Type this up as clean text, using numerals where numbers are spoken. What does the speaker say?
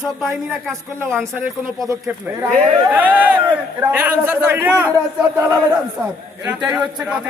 সব বাহিনীরা কাজ করলেও আনসারের কোনো পদক্ষেপ নেই। এটাই হচ্ছে কথা।